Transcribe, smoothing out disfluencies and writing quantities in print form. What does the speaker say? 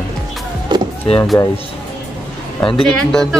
So yan guys. Ay, hindi.